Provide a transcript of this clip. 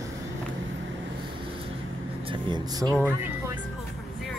Take you inside.